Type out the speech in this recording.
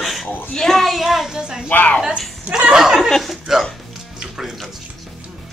Almost. Yeah, it does actually. Wow. That's Wow. Yeah, it's a pretty intense cheese.